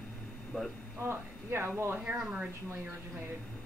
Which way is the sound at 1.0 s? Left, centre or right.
Right.